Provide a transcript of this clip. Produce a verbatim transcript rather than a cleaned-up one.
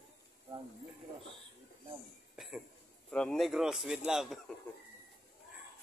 From Negros with love. From Negros with love.